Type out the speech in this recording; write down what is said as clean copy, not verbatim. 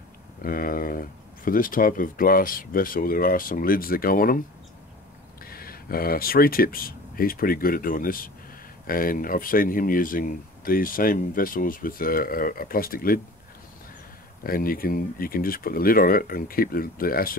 For this type of glass vessel, there are some lids that go on them. Sreetips, he's pretty good at doing this, and I've seen him using these same vessels with a plastic lid, and you can just put the lid on it and keep the acid.